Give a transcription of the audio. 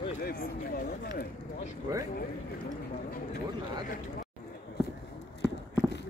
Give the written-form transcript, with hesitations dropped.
Oi? Vou nada.